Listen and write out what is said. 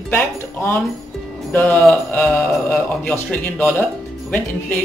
Impact on the Australian dollar when inflation.